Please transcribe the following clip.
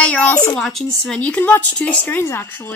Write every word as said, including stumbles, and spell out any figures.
You're also watching Sven. You can watch two screens, actually.